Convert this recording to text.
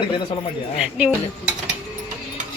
என்ன சொல்ல மாட்டியா? நீ.